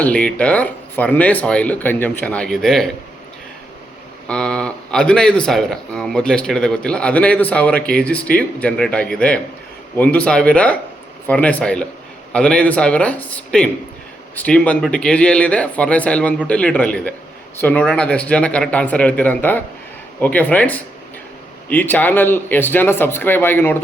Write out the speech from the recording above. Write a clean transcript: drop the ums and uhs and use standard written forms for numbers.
Litre furnace oil consumption ಆಗಿದೆ? 15,000. ಮೊದಲು ಎಷ್ಟು ಹೇಳಿದೆ ಗೊತ್ತಿಲ್ಲ. 15,000 KG steam generate ಆಗಿದೆ. 1,000 furnace oil, 15,000 steam. Steam ಬಂದ್ಬಿಟ್ಟು ಕೆಜಿಯಲ್ಲಿದೆ, ಫರ್ನೇಸ್ ಆಯಿಲ್ ಬಂದ್ಬಿಟ್ಟು ಲೀಟ್ರಲ್ಲಿದೆ. ಸೊ ನೋಡೋಣ, ಅದು ಎಷ್ಟು ಜನ ಕರೆಕ್ಟ್ ಆನ್ಸರ್ ಹೇಳ್ತೀರಾ ಅಂತ. ಓಕೆ ಫ್ರೆಂಡ್ಸ್, ಈ ಚಾನಲ್ ಎಷ್ಟು ಜನ ಸಬ್ಸ್ಕ್ರೈಬ್ ಆಗಿ ನೋಡ್ತಾ.